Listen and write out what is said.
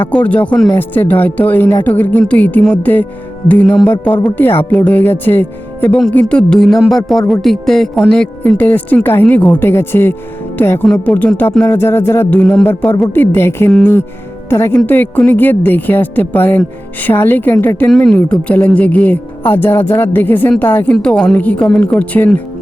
চাকর যখন ম্যাজিস্ট্রেট হয়, তো এই নাটকের কিন্তু ইতিমধ্যে 2 নম্বর পর্বটি আপলোড হয়ে গেছে এবং কিন্তু 2 নম্বর পর্বটিতে অনেক ইন্টারেস্টিং কাহিনী ঘটে গেছে। তো এখনও পর্যন্ত আপনারা যারা যারা 2 নম্বর পর্বটি দেখেননি তারা কিন্তু এক্ষুনি গিয়ে দেখে আসতে পারেন শালিক এন্টারটেনমেন্ট ইউটিউব চ্যানেলে গিয়ে। আর যারা যারা দেখেছেন তারা কিন্তু অনেকেই কমেন্ট করছেন।